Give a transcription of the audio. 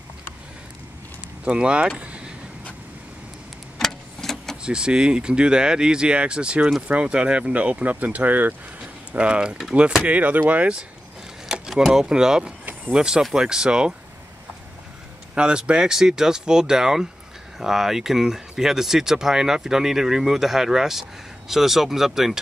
Unlock. As you see, you can do that. Easy access here in the front without having to open up the entire lift gate otherwise. If you want to open it up, lifts up like so. Now this back seat does fold down. You can, if you have the seats up high enough, you don't need to remove the headrest. So this opens up the